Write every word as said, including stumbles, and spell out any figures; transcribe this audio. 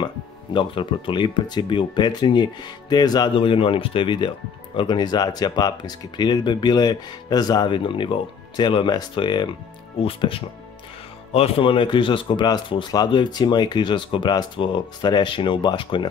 Doktor Protolipac je bio u Petrinji, gde je zadovoljan onim što je video. Organizacija papinske priredbe bila je na zavidnom nivou. Celo mesto je uspešno. Osnovano je križarsko bratstvo u Sladujevcima i križarsko bratstvo starešina u Baškoj na